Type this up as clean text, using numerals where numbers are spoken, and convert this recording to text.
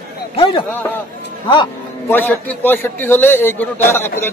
হ্যাঁ, 65 হলে এই গরুটা আপনারা।